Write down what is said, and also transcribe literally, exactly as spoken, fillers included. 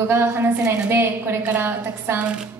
が話せないので、これからたくさん。